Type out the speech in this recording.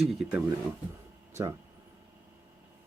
이기 때문에요. 자.